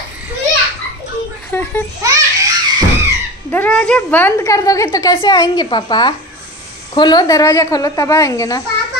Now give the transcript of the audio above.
दरवाजा बंद कर दोगे तो कैसे आएंगे पापा? खोलो दरवाजा, खोलो तब आएंगे ना।